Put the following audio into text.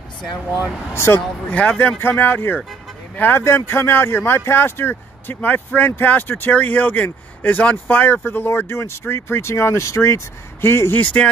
San Juan. So have them come out here. Amen. Have them come out here. My pastor, my friend Pastor Terry Hilgen is on fire for the Lord, doing street preaching on the streets. He stands.